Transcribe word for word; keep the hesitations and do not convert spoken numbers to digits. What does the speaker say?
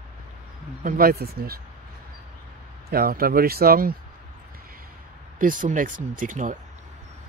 Man weiß es nicht. Ja, dann würde ich sagen, bis zum nächsten Signal.